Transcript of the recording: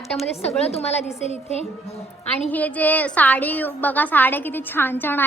त्यामध्ये सगळं तुम्हाला दिसेल इथे. आणि हे जे साडी बघा, साड्या किती छान छान.